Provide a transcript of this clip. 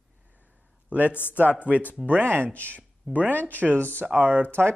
Let's start with branch. Branches are type